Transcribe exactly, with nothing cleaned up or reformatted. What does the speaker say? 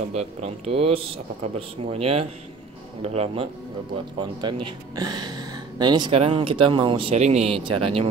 Sahabat Promptus, apa kabar semuanya? Udah lama nggak buat konten ya. Nah, ini sekarang kita mau sharing nih caranya.